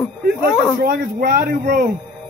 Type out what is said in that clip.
He's like the strongest Wadu, bro.